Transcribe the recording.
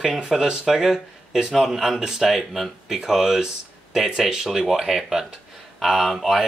For this figure is not an understatement, because that's actually what happened. I